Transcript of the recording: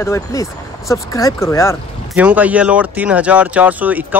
तो भाई please subscribe करो यार। गेहूं का ये लोड 3451।